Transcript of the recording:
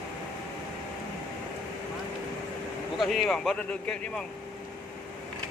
Buka sini bang, baru ada gap ni bang.